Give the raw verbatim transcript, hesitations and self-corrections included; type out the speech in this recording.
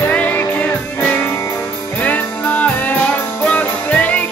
Taking me in my hands, forsaken.